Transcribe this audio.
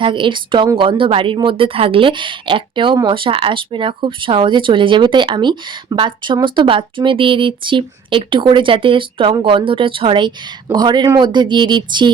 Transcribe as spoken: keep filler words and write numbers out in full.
এর স্ট্রং গন্ধ বাড়ির মধ্যে থাকলে একটাও মশা আসবে না, খুব সহজে চলে যাবে। তাই আমি বাথ সমস্ত বাথরুমে দিয়ে দিচ্ছি একটু করে, যাতে স্ট্রং গন্ধটা ছড়াই। ঘরের মধ্যে দিয়ে দিচ্ছি।